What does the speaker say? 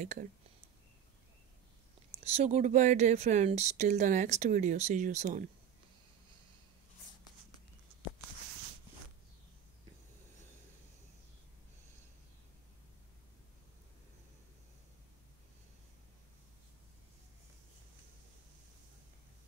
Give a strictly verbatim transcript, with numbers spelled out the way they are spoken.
Icon. So goodbye dear friends, till the next video, see you soon.